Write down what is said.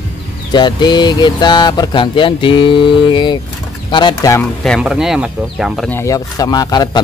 Jadi kita pergantian di karet dampernya ya Mas Bro, dampernya ya, sama karet ban.